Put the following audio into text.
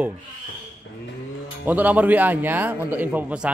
Untuk nomor WA-nya, untuk info pemesanan.